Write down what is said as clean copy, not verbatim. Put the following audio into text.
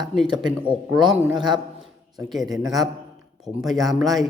นี่จะเป็นอกล่องนะครับ สังเกตเห็นนะครับ ผมพยายามไล่